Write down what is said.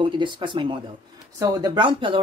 Going to discuss my model. So the brown pillow.